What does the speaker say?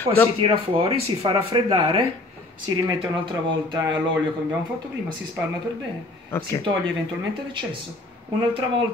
Poi si tira fuori, si fa raffreddare, si rimette un'altra volta l'olio come abbiamo fatto prima, si spalma per bene, si toglie eventualmente l'eccesso. Un'altra volta.